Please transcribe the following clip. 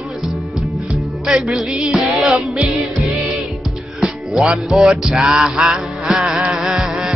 is make believe you love me one more time.